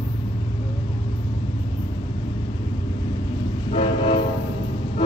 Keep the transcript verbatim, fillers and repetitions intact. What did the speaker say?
(no speech)